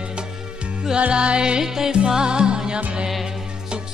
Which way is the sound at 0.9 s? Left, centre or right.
Right.